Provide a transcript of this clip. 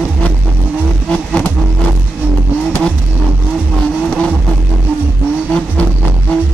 (no speech)